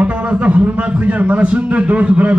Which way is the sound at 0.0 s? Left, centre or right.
Right.